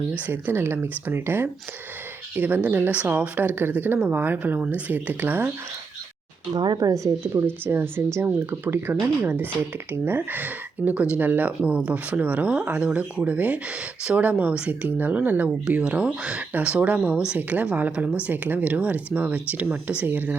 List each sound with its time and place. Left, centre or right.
0.1 s speech: right
6.5 s speech: right
7.4 s speech: right